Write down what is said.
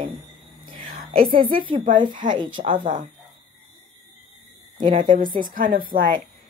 It's as if you both hurt each other. You know, there was this kind of like